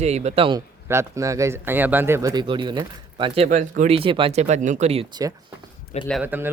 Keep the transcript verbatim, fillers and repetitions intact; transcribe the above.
એ બતાવું. રાતના ગાઈઝ અહીંયા બાંધે બધી ઘોડીઓને. પાંચે પાંચ ઘોડી છે, પાંચે પાંચ નોકરીઓ જ છે. એટલે હવે તમને.